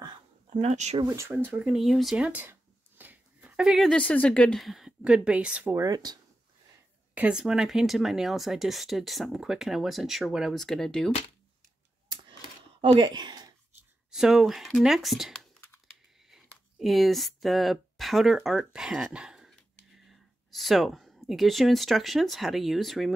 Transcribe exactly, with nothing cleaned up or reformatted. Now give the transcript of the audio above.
I'm not sure which ones we're gonna use yet. I figure this is a good, good base for it, 'cause when I painted my nails, I just did something quick and I wasn't sure what I was gonna do. Okay, so next is the Powder Art Pen. So it gives you instructions how to use, remove.